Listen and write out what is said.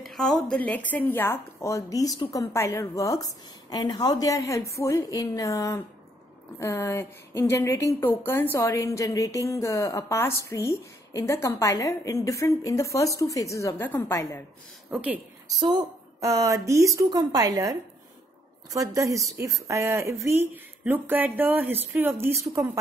How the Lex and Yacc or these two compiler works and how they are helpful in generating tokens or in generating a parse tree in the compiler in the first two phases of the compiler. Okay, so these two compiler, for the if we look at the history of these two compilers.